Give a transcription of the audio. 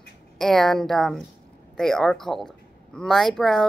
And they are called Mibrow